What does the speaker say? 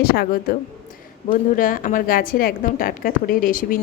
স্বাগত। বন্ধুরা, আমার গাছের একদম টাটকা থোড়ের রেসিপি।